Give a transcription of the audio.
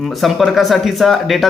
संपर्कासाठीचा data.